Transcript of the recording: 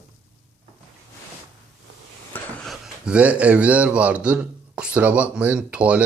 Ve evler vardır. Kusura bakmayın, tuvalet.